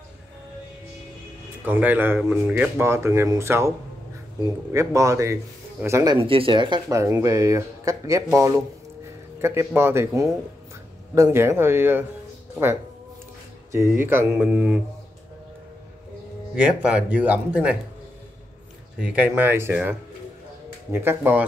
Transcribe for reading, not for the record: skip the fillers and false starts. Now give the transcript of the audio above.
Còn đây là mình ghép bo từ ngày mùng 6. Ghép bo thì sẵn đây mình chia sẻ các bạn về cách ghép bo luôn. Cách ghép bo thì cũng đơn giản thôi các bạn. Chỉ cần mình ghép và giữ ẩm thế này thì cây mai sẽ, những các bo.